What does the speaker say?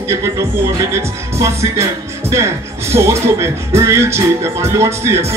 Give it no more minutes. Fussy them, there, four to me. Real G, them alone stay.